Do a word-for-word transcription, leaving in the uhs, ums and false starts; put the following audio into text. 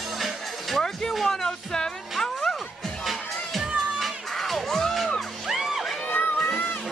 Work it one oh seven. Ow!